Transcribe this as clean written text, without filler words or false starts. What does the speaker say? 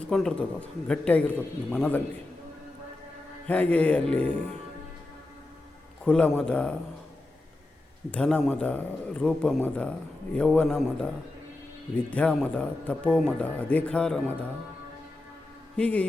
ಕುತ್ಕೊಂಡಿರ್ತದೆ, ಅದು ಗಟ್ಟಿಯಾಗಿರ್ತದೆ ಮನದಲ್ಲಿ. ಹೇಗೆ ಅಲ್ಲಿ ಕುಲಮದ, ಧನಮದ, ರೂಪಮದ, ಯೌವನ ಮದ, ವಿದ್ಯಾಮದ, ತಪೋಮದ, ಅಧಿಕಾರ ಮದ, ಹೀಗೆ.